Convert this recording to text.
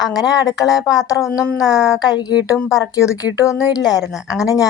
അങ്ങനെ അടുക്കള പാത്രമൊന്നും കഴുകിയിട്ടും പറക്കി ഒതുക്കിയിട്ടും ഒന്നും ഇല്ലായിരുന്നു. അങ്ങനെ ഞാൻ.